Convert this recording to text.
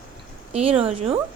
ఈరోజు.